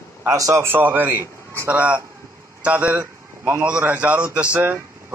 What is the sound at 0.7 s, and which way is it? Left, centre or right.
A man's voice, right.